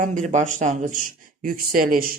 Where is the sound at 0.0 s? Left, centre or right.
Right.